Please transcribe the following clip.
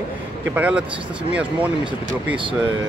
Και παράλληλα τη σύσταση μιας μόνιμης επιτροπής.